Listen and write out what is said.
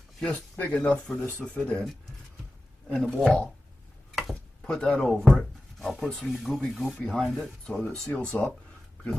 Just big enough for this to fit in the wall. Put that over it. I'll put some goopy goop behind it so that it seals up, because